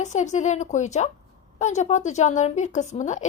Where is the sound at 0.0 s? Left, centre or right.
Left.